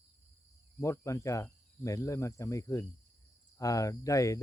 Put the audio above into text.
มดมันจะเหม็นเลยมันจะไม่ขึ้น ได้